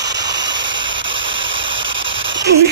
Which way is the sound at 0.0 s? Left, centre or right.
Right.